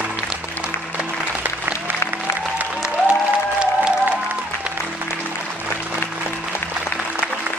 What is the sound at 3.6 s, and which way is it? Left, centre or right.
Music, right.